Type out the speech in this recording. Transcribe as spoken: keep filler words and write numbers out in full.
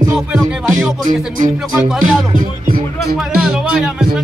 Pero que varió porque se multiplicó al cuadrado. Se multiplicó al cuadrado, vaya, me suena.